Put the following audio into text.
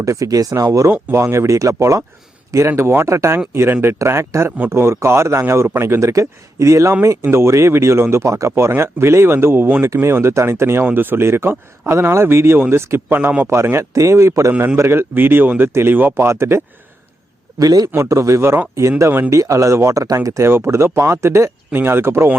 நோட்டிஃபிகேஷனாக வரும். வாங்க வீடியோக்குள்ள போகலாம். 2 water tank, 2 tractor மற்றும் ஒரு கார் தாங்க விற்பனைக்கு வந்திருக்கு. இது எல்லாமே இந்த ஒரே வீடியோவில் வந்து பார்க்க போகிறோங்க. விலை வந்து ஒவ்வொன்றுக்குமே வந்து தனித்தனியாக வந்து சொல்லியிருக்கோம். அதனால் வீடியோ வந்து ஸ்கிப் பண்ணாமல் பாருங்கள். தேவைப்படும் நண்பர்கள் வீடியோ வந்து தெளிவாக பார்த்துட்டு விலை மற்றும் விவரம், எந்த வண்டி அல்லது வாட்டர் டேங்க் தேவைப்படுதோ பார்த்துட்டு நீங்கள் அதுக்கப்புறம்.